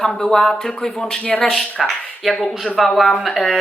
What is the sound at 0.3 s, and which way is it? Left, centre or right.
Speech, centre.